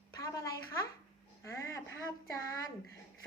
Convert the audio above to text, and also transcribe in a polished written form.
ภาพอะไรคะ ภาพจาน